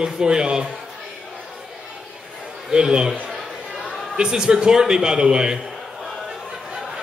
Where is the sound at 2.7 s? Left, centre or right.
Centre.